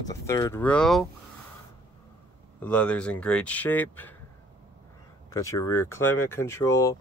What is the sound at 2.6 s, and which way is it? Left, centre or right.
Speech, centre.